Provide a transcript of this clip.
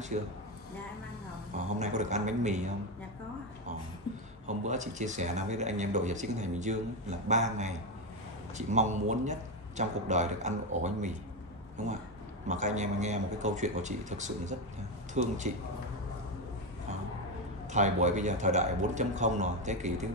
Chưa? Dạ em ăn rồi. Hôm nay có được ăn bánh mì không? Dạ có. Hôm bữa chị chia sẻ là với anh em đội hiệp sĩ Kinh Thành Bình Dương ấy, là 3 ngày chị mong muốn nhất trong cuộc đời được ăn ổ bánh mì, đúng không ạ? Mà các anh em nghe một cái câu chuyện của chị thực sự là rất thương chị. Đó. Thời buổi bây giờ thời đại 4.0 rồi, thế kỷ thứ.